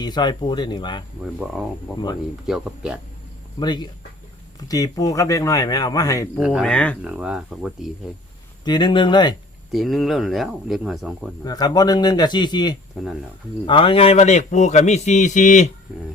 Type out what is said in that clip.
ซอยปูได้นี่หว่า บ่เอาบ่นี่เกี่ยวกับแปด บ่ได้ตีปูกับเด็กน้อยแหมเอามาให้ปูแหม นั่นว่าเขาบ่ตีใส่ ตี11เลย ตีหนึ่งแล้วนั่นแหล้ว เด็กน้อยสองคน นะครับบ่11กับ44 เท่านั้นแหล้ว เอาง่ายๆว่าเลขปูกับมี44